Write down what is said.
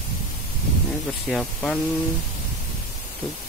Ini persiapan untuk